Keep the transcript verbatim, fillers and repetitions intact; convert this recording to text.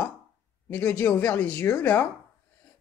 Mélodie a ouvert les yeux, là.